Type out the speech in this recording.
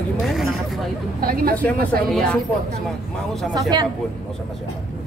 Gimana? Menanggapi hal itu. Apalagi Ya, saya mah selalu mensupport, mau sama siapapun, mau sama siapapun.